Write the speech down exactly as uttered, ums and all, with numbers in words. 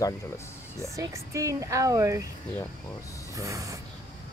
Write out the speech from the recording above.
Angeles. Yeah. sixteen hours. Yeah, it was. Uh,